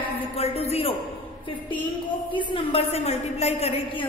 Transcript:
Is equal to 0। 15 को किस number से मल्टीप्लाई करें कि